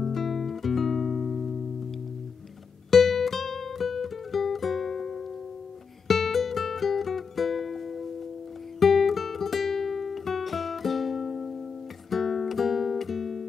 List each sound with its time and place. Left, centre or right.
0.0 s music: centre
2.9 s music: centre
12.1 s guitar: centre